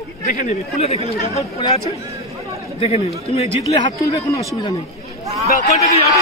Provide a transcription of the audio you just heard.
দেখে নেবে, খুলে দেখে নেবে, কখন পড়ে আছে দেখে নেবে। তুমি জিতলে হাত তুলবে, কোনো অসুবিধা নেই।